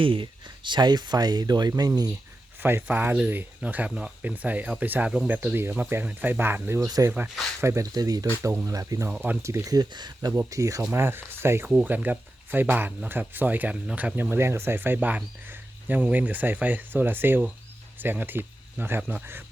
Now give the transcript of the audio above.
ที่ใช้ไฟโดยไม่มีไฟฟ้าเลยเนาะครับเนาะเป็นใส่เอาไปชาร์จลงแบตเตอรี่แล้วมาแปลงเป็นไฟบ้านหรือว่าใช้ไฟแบตเตอรี่โดยตรงนั่นแหละพี่น้อง on grid ก็คือระบบที่เขามาใส่คู่กันกับไฟบ้านเนาะครับซอยกันเนาะครับยามมื้อแลงก็ใส่ไฟบ้าน ยามมื้อเว็นก็ใส่ไฟโซลาร์เซลล์แสงอาทิตย์เนาะครับเนาะ